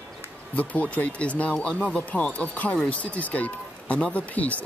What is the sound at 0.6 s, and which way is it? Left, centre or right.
Speech, left.